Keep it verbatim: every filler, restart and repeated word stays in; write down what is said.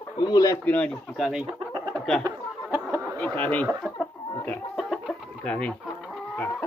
E o moleque grande. Vem cá, vem. Vem cá. Vem cá, vem. Vem cá. Vem cá, vem. Vem cá.